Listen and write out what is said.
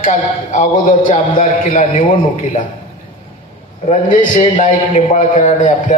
काल अगोदरच्या आमदारकीला निवडणुकीला रणजितसिंह नाईक निंबाळकरांनी आपल्या.